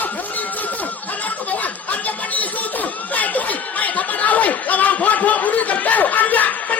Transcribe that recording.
ภูดินสู้ๆ ทางนั้นก็บอกว่าอัญมณีสู้ๆ ได้ด้วย ไม่ธรรมดาเว้ย ระหว่างพรพวงภูดินกับแก้วอัญม